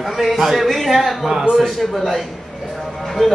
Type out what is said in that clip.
I mean, shit, we had a little bullshit, but like, you